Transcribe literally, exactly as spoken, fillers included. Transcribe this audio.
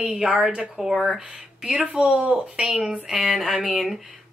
Yard decor, beautiful things, and I mean,